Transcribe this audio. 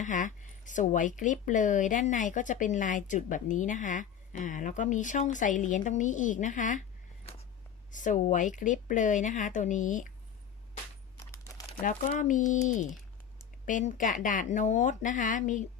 นะคะ สวยกริบเลยด้านในก็จะเป็นลายจุดแบบนี้นะคะแล้วก็มีช่องใส่เหรียญตรงนี้อีกนะคะ สวยกริบเลยนะคะตัวนี้ แล้วก็มี เป็นกระดาษโน้ตนะคะ มี